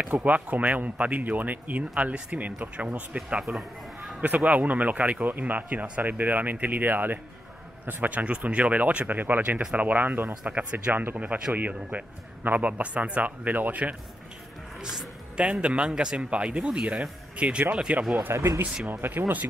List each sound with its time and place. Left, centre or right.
0.0 s speech: right
3.3 s a sound: centre
4.2 s speech: right
10.4 s speech: right
10.9 s speech: right
14.8 s speech: centre
17.4 s speech: right
18.3 s speech: right
18.9 s speech: right